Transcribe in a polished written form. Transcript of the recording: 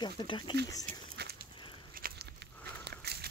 Got the duckies.